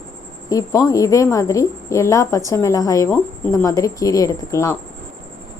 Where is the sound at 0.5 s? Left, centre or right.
Centre.